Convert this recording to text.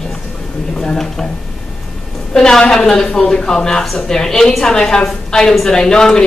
Just to quickly get that up there. But now I have another folder called maps up there, and anytime I have items that I know I'm going to